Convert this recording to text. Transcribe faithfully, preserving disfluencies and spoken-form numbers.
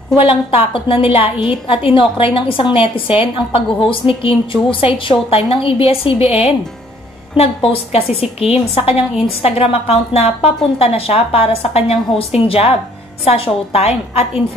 Walang takot na nilait at inokray ng isang netizen ang pag-host ni Kim Chiu sa It's Showtime ng A B S C B N. Nag-post kasi si Kim sa kanyang Instagram account na papunta na siya para sa kanyang hosting job sa Showtime at in